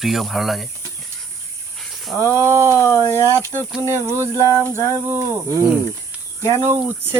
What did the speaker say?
প্রিয়, ভালো লাগে। ও এতক্ষণে বুঝলাম যাইবো কেন উচ্ছে।